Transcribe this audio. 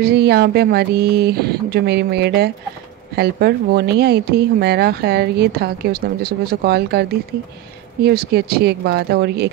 जी यहाँ पे हमारी जो मेरी मेड है हेल्पर, वो नहीं आई थी हुमैरा। खैर ये था कि उसने मुझे सुबह से कॉल कर दी थी, ये उसकी अच्छी एक बात है। और ये एक